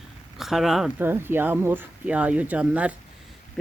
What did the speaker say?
Karardı, yağmur yağıyor canlar.